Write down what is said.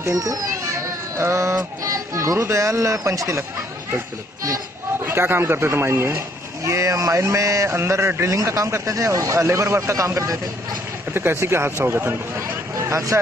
इनके? गुरुदयाल पंचतिलक। जी। क्या काम करते थे माइन में? ये माइन में अंदर ड्रिलिंग का काम करते थे और लेबर वर्क का काम करते थे। अच्छा, कैसे क्या हादसा हो गया था इनके? हादसा?